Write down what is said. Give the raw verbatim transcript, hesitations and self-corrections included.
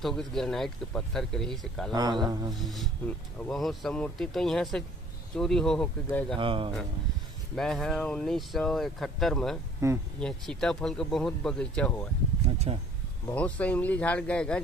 हो गई ग्रेनाइट के पत्थर के रही से काला वाला। हाँ, हाँ, हाँ, हाँ। हम्म, बहुत सब मूर्ति तो यहाँ से चोरी हो हो के गएगा। हाँ। मैं है उन्नीस सौ इकहत्तर में हम्म। यहाँ सीताफल के बहुत बगीचा हुआ है। अच्छा। बहुत से इमली झाड़ गएगा।